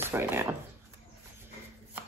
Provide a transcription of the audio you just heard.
Right now.